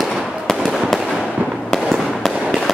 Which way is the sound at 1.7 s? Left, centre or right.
Centre.